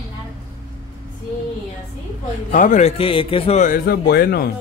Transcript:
Sí, así pues. Ah, pero es que eso es bueno.